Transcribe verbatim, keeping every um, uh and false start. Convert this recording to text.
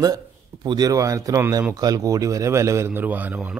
പുതിയൊരു വാഹനത്തിന് ഒന്നേ മുക്കാൽ കോടി വരെ വില വരുന്നൊരു വാഹനമാണ്.